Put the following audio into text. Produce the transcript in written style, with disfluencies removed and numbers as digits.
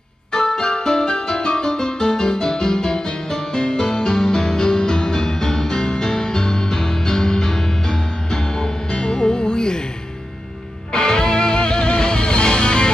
Oh, yeah.